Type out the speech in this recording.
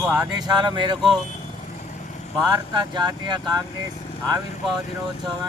ఆదేశాల మేరకు భారత జాతీయ కాంగ్రెస్ ఆవిర్భావ దినోత్సవం.